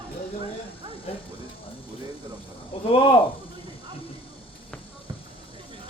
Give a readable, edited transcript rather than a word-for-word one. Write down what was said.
어서 와.